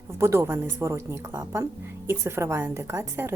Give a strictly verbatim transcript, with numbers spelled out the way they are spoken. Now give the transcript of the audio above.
Вбудований зворотній клапан і цифрова індикація.